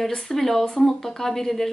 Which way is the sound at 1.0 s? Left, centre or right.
Centre.